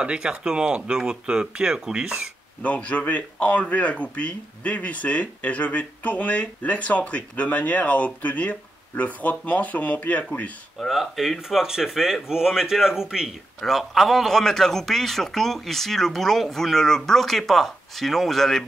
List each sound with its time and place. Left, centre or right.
0.0 s speech: centre
2.6 s speech: left
10.8 s speech: centre
13.7 s a man's voice: centre